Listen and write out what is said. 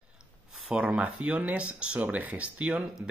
Formaciones sobre gestión.